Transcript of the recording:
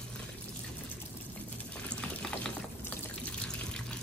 (no speech)